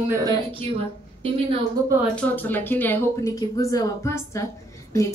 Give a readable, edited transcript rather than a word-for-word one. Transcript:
Umebarikiwa. Mimi naogopa watoto, lakini I hope nikiguza wa pasta.